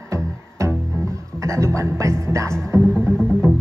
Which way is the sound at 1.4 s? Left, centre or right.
Right.